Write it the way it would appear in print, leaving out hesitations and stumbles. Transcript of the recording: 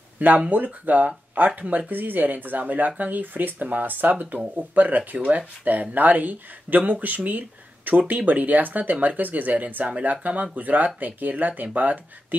ना मुल्क का 8 मरकजी ज़ेर इंतज़ाम इलाका की फहरिस्त में सब तो ऊपर रखियो है। ते नाल ही जम्मू कश्मीर छोटी बड़ी रियासतां ते मरकज़ के ज़ेर इंतज़ाम इलाका में गुजरात ते केरला ते बाद।